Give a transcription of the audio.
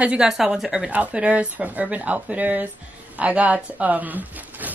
As you guys saw, I went to Urban Outfitters. From Urban Outfitters, I got